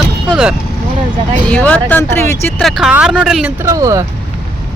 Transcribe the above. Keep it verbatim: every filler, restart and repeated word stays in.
ಇವತ್ತಂತ್ರಿ ವಿಚಿತ್ರ ಕಾರ್ ನೋಡ್ರಿ ಅಲ್ಲಿ ನಿಂತ್ರವು.